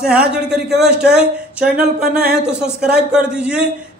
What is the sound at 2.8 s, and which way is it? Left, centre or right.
Speech, centre.